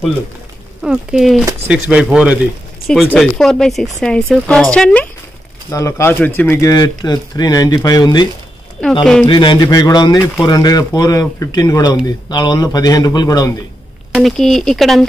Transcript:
Full. 6 by 4 అది. Full size. 4 by 6 size. Cost అండి? దానిలో కాస్ట్ వచ్చి మీకు 395 ఉంది. 395 కూడా ఉంది, 400, 415 కూడా ఉంది, 415 రూపాయలు కూడా ఉంది. మనకి ఇక్కడ.